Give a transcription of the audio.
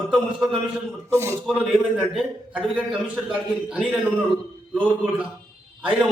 మొత్తం municipal commissioner మొత్తం municipal ఏమైందంటే అడ్వకేట్ కమిషనర్ కాడికి అనిల్ అని ఉన్నాడు లోవర్ కోర్టులో. ఆయన.